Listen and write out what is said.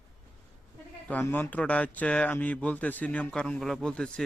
তো আমি মন্ত্রটা হচ্ছে আমি বলতেছি, নিয়ম কানুনগুলো বলতেছি।